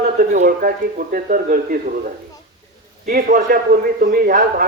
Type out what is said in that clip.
तुम्ही ओळखा की कुठे तर गळती सुरू झाली. 30 वर्षापूर्वी तुम्ही ह्या.